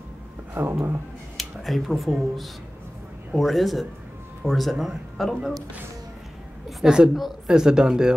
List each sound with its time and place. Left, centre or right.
0.6 s speech: right
1.3 s speech: centre
6.8 s a woman's voice: centre
7.2 s speech: centre
7.5 s speech: centre